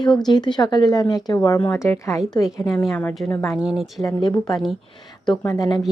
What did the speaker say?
হোক, যেহেতু সকালবেলা আমি একটা ওয়ার্ম ওয়াটার খাই, তো এখানে আমি আমার জন্য বানিয়ে এনেছিলাম লেবু পানি। তোকমা দানা।